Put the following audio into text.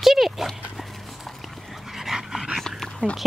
Get it. Okay.